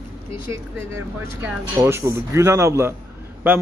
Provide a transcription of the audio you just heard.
Teşekkür ederim. Hoş geldiniz. Hoş bulduk. Gülhan abla, ben